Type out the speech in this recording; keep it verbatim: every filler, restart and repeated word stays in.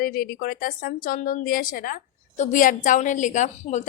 Ready করে আসলাম চন্দন দিয়ে সেরা তো বিয়ার যাওনের লিগা বলতে।